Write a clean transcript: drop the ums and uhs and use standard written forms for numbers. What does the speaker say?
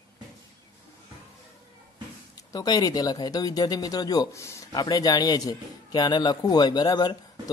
તો કઈ રીતે લખાય? તો વિદ્યાર્થી મિત્રો, જો આપણે જાણીએ છીએ કે આને લખવું હોય, બરાબર? તો